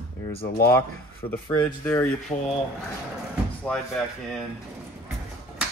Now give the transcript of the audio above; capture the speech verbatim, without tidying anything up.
There's a lock for the fridge there. You pull, slide back in.